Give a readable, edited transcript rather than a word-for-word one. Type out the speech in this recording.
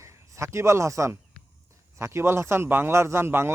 সাকিব আল হাসান, সাকিব আল হাসান বাংলার জান, বাংলা।